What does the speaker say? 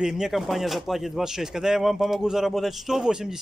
Мне компания заплатит 26. Когда я вам помогу заработать 180